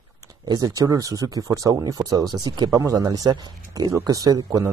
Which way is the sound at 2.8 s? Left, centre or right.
Right.